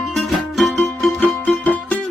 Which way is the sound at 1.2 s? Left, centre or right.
Left.